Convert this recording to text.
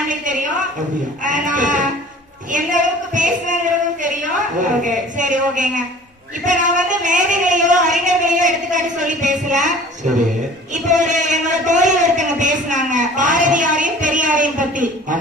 தெரியும். அப்படியா? நான் எந்த அளவுக்கு பேசுனங்கிறதும் தெரியும். ஓகே, சரி, ஓகேங்க. இப்ப நான் வந்து மேதைகளையோ அறிஞர்களையோ எடுத்துக்காட்டு சொல்லி பேசல. சரி. இப்போ ஒரு என்னோட தோழி ஒருத்தங்க பேசுனாங்க, பாரதியாரையும் பெரியாரையும் பத்தி.